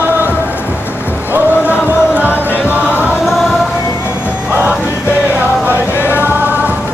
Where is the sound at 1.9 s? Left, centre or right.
Right.